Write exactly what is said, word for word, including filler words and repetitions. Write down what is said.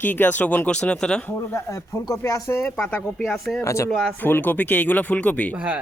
কি গাছ রোপণ করছেন আপনারা? ফুল ফুলকপি আছে, পাতাকপি আছে, আচ্ছা, মূলো আছে। ফুলকপি কি এইগুলো ফুলকপি? হ্যাঁ।